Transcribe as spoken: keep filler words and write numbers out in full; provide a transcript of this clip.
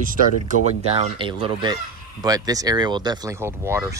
Started going down a little bit, but this area will definitely hold water.